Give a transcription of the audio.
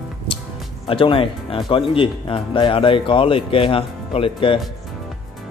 Ở trong này có những gì? Đây, ở đây có liệt kê ha, có liệt kê.